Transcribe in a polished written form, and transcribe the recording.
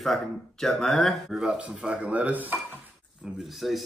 Fucking Jack mayo. Rip up some fucking lettuce. A little bit of sea.